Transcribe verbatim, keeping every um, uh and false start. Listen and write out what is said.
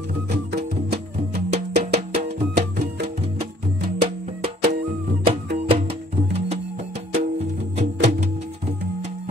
(no speech)